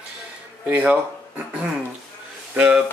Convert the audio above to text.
Anyhow, the